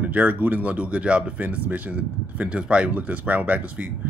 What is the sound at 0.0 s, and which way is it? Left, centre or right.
Speech, right.